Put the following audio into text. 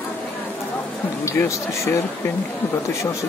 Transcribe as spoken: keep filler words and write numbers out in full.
dwudziesty sierpień dwa tysiące.